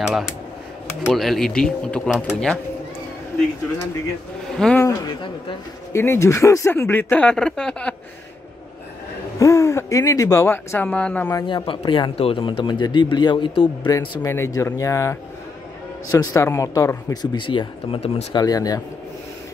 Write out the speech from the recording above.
Nyala full LED untuk lampunya. Di jurusan dikit. Ini jurusan Blitar. Ini dibawa sama namanya Pak Prianto, teman-teman. Jadi beliau itu branch manajernya Sunstar Motor Mitsubishi ya, teman-teman sekalian ya.